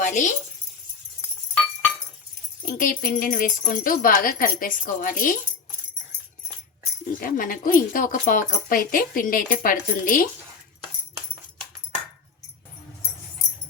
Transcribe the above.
ఇంకా ఈ పిండిని వేసుకుంటూ బాగా కలిపేసుకోవాలి. ఇంకా మనకు ఇంకా ఒక పావు కప్పు అయితే పిండి అయితే పడుతుంది.